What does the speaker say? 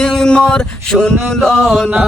মোর শুনল না।